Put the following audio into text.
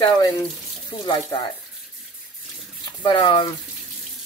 Selling food like that. But